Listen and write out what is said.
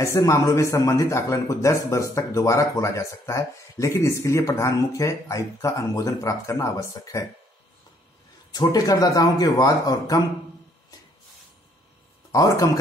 ऐसे मामलों में संबंधित आकलन को 10 वर्ष तक दोबारा खोला जा सकता है, लेकिन इसके लिए प्रधान मुख्य आयुक्त का अनुमोदन प्राप्त करना आवश्यक है। छोटे करदाताओं के वाद और कम।